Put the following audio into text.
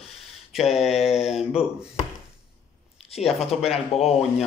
Cioè, boh. Sì, ha fatto bene al Bologna.